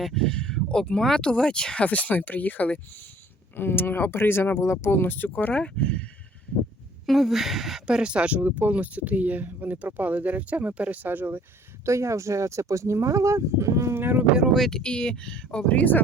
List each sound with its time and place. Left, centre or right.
0.0 s speech: centre; by 2.8 s left
3.5 s speech: left
4.5 s speech: left
4.9 s speech: left
5.5 s speech: left
7.0 s speech: centre
7.9 s speech: centre; by 11.4 s right
11.9 s speech: right
13.9 s speech: right
14.5 s speech: centre
14.8 s speech: centre